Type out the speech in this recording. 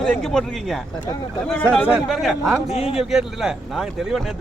எங்க போட்டிருக்கீங்க? பாருங்க, நீங்க கேட்டல, நாங்க தெளிவா நேத்து.